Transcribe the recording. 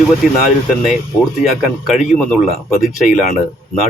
24-ൽ തന്നെ പൂർത്തിയാക്കാൻ കഴിയുമെന്നുള്ള പ്രതീക്ഷയിലാണ്.